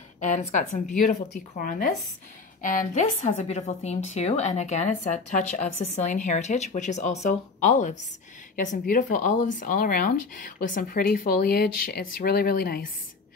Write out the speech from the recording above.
And it's got some beautiful decor on this. And this has a beautiful theme too. And again, it's a touch of Sicilian heritage, which is also olives. You have some beautiful olives all around with some pretty foliage. It's really, really nice.